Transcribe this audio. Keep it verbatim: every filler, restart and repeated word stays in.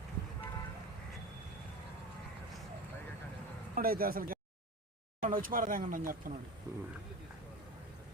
అయితే అసలు వచ్చి పారదంగా అని చెప్తున్నాడు.